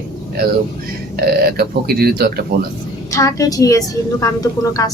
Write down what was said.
একটা ফকিরের তো একটা ফোন আছে। থাকে ঠিক আছে, কিন্তু আমি তো কোনো কাজ।